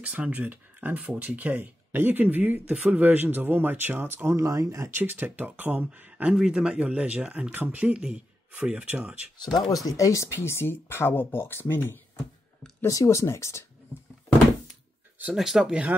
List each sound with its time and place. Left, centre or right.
0.0 s speech: right
4.4 s speech: right
4.9 s speech: right
6.3 s speech: centre
6.6 s speech: centre
9.6 s speech: left
10.3 s speech: left
12.8 s speech: left
15.3 s speech: centre